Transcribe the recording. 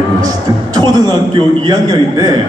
진짜 초등학교 2학년인데.